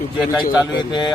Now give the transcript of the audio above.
जे काही चालू आहे ते.